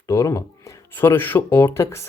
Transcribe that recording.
Doğru mu? Sonra şu orta kısım.